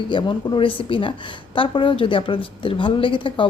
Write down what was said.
এমন কোনো রেসিপি না। তারপরেও যদি আপনাদের ভালো লেগে থাকে।